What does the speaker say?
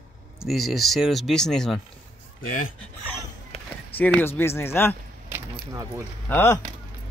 This is serious business, man. Yeah. Serious business, huh? It's not good. Huh?